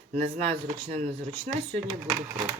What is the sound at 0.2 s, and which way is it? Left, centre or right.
Speech, right.